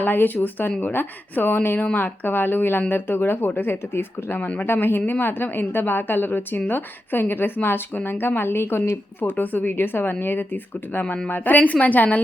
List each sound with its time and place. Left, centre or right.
0.0 s a woman's voice: left
9.4 s speech: left